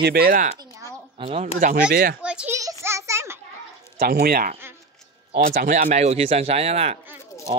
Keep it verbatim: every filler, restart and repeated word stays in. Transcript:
去买啦。啊喏，你昨昏买啊？我去山西买。昨昏啊？哦，昨昏阿妹过去山西啊啦。哦。